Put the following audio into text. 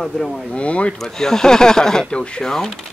Ladrão aí. Muito, vai tirar tudo que tá rente ao chão.